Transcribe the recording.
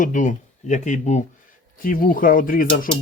Який був, ті вуха одрізав, щоб.